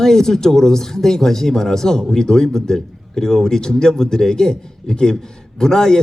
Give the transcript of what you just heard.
문화예술 쪽으로도 상당히 관심이 많아서 우리 노인분들 그리고 우리 중년분들에게 이렇게 문화예술.